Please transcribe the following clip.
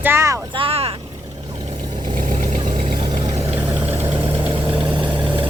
เจ้าจ้า